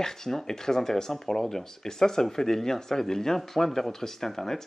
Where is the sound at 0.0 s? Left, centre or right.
Centre.